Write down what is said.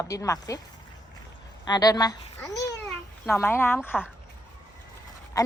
ดินหมักสิ เดินมา อันนี้อะไร หน่อไม้น้ำค่ะ อัน